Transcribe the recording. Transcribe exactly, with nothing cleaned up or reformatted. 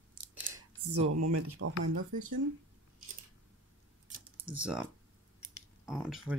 So, Moment, ich brauche mein Löffelchen. So. Oh, Entschuldigung.